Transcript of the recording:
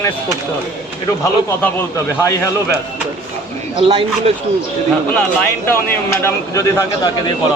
করতে হবে, একটু ভালো কথা বলতে হবে, হাই হ্যালো ব্যাস। আর লাইনগুলো একটু না, লাইনটা উনি ম্যাডাম যদি থাকে তাকে দিয়ে করা।